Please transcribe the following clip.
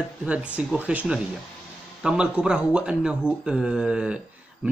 هاد ال 5G شنو هي؟ الطامة الكبرى هو انه.